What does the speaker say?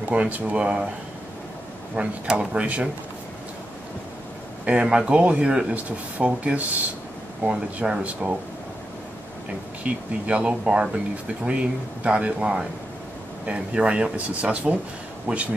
I'm going to run calibration. And my goal here is to focus on the gyroscope and keep the yellow bar beneath the green dotted line. And here I am, it's successful, which means